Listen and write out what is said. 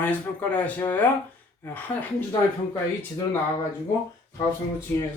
평가를 하셔야 한 주당의 평가액이 제대로 나와가지고 가업상속 증여에서.